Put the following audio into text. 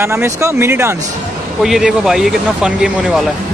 क्या नाम है इसका? Mini dance. और ये देखो भाई, ये कितना फन गेम होने वाला है।